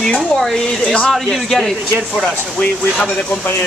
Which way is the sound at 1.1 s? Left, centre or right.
Centre.